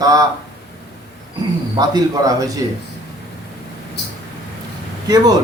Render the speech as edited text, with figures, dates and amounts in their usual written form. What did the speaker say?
তা বাতিল করা হয়েছে। কেবল।